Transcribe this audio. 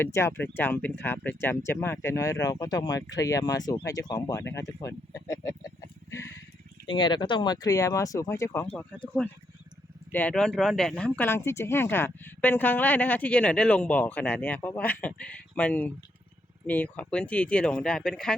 เป็นเจ้าประจำเป็นขาประจำจะมากจะน้อยเราก็ต้องมาเคลียร์มาสูบให้เจ้าของบ่อนะคะ ทุกคน ยังไงเราก็ต้องมาเคลียร์มาสูบให้เจ้าของบ่อค่ะทุกคน แดดร้อนร้อนแดดน้ำกำลังที่จะแห้งค่ะ เป็นครั้งแรกนะคะ ที่เยายหน่อยได้ลงบ่อขนาดเนี้ยเพราะว่า มันมีพื้นที่ที่ลงได้เป็นครั้ง